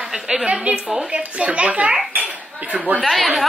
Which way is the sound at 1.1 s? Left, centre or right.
Right.